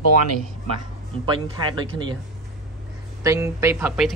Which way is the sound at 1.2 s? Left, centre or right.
Centre.